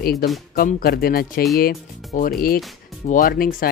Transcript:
एकदम कम कर देना चाहिए और एक वार्निंग साइन।